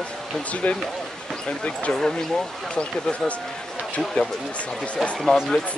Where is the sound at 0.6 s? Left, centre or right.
Left.